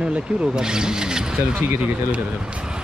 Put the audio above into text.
वाला क्यों रोका था? चलो ठीक है, ठीक है, चलो चलो चलो।